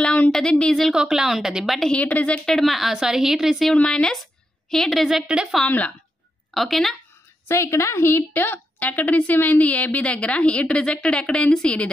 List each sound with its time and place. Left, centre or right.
0.5 s speech: centre
0.9 s a woman's voice: centre
1.9 s a woman's voice: left
2.4 s a woman's voice: centre
3.7 s a woman's voice: centre
7.4 s a woman's voice: left; by 11.9 s centre